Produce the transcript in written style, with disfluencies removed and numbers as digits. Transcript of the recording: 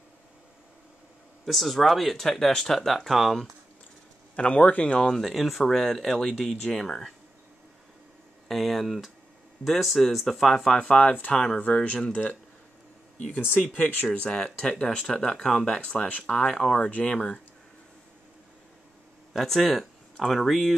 This is Robbie at tech-tut.com, and I'm working on the infrared LED jammer. And this is the 555 timer version that you can see pictures at tech-tut.com/irjammer. That's it. I'm going to reuse